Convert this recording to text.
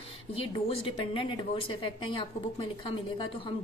ये dose dependent adverse effect है, ये आपको बुक में लिखा मिलेगा, तो हम।